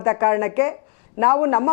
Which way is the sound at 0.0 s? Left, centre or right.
Left.